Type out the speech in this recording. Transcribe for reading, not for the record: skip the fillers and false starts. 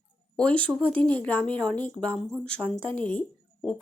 ওই শুভ দিনে গ্রামের অনেক ব্রাহ্মণ সন্তানেরই।